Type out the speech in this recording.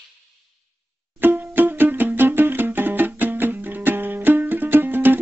(no speech)